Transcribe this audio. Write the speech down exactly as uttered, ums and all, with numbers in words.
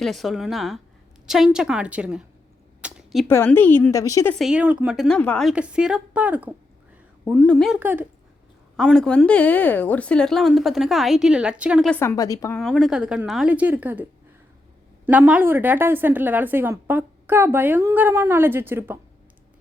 இல்லை சொல்லணும்னா சைன்சக்கம் அடிச்சிருங்க. இப்போ வந்து இந்த விஷயத்தை செய்கிறவங்களுக்கு மட்டும்தான் வாழ்க்கை சிறப்பாக இருக்கும், ஒன்றுமே இருக்காது அவனுக்கு. வந்து ஒரு சிலர்லாம் வந்து பார்த்தீங்கன்னாக்கா ஐடியில் லட்சக்கணக்கில் சம்பாதிப்பான், அவனுக்கு அதுக்கான நாலேஜே இருக்காது. நம்மால் ஒரு டேட்டா சென்டரில் வேலை செய்வான், பக்கா பயங்கரமான நாலேஜ் வச்சுருப்பான்.